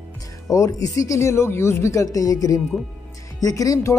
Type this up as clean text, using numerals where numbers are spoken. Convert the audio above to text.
और इसी के लिए लोग यूज़ भी करते हैं ये क्रीम को। ये क्रीम थोड़ा